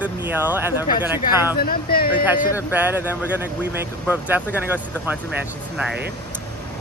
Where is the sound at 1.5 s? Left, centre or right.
Left.